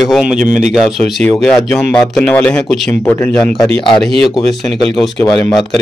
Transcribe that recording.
हो, मुझे उम्मीद है कि आप सब सही हो गए। आज जो हम बात करने वाले हैं कुछ इंपॉर्टेंट जानकारी आ रही है कुवैत से निकल के, उसके बारे में बात करें।